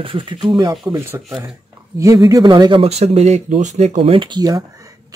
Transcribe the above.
52 में आपको मिल सकता है। ये वीडियो बनाने का मकसद, मेरे एक दोस्त ने कमेंट किया।